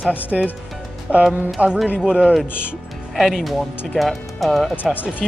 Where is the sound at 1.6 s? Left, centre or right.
Right.